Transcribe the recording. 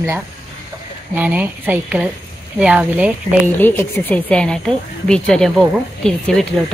ഞാൻ സൈക്കിള് രാവിലെ daily exercise ചെയ്യാനായിട്ട് ബീച്ച് വരെ പോകും, തിരിച്ച് വീട്ടിലോട്ട്.